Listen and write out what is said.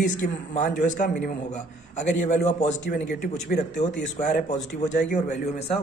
इसकी मान जो है इसका मिनिमम होगा। अगर ये वैल्यू आप पॉजिटिव या निगेटिव कुछ भी रखते हो तो ये स्क्वायर है, पॉजिटिव हो जाएगी और वैल्यू हमेशा।